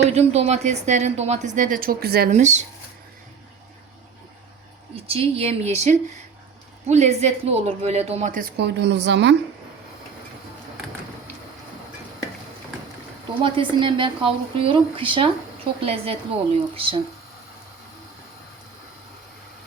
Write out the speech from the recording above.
Koydum domateslerin, domatesler de çok güzelmiş. İçi yemyeşil. Bu lezzetli olur böyle domates koyduğunuz zaman. Domatesinden ben kavrukluyorum. Kışa çok lezzetli oluyor kışın.